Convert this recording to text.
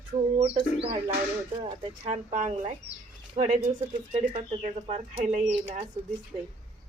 छोटंसं झाड लावलं होतं, आता छान पांगलाय. थोड्या दिवसातच कढीपत्ता त्याचा पार खायला येईना असं दिसतंय.